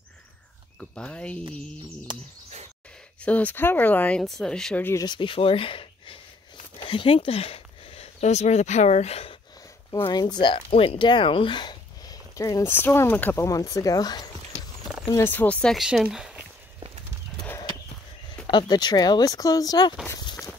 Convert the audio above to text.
Goodbye. So those power lines that I showed you just before, I think that those were the power lines that went down during the storm a couple months ago. And this whole section of the trail was closed off.